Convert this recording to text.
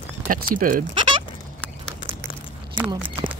Taxi bird. Come on.